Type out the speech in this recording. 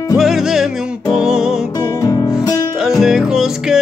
Muérdeme un poco, tan lejos que.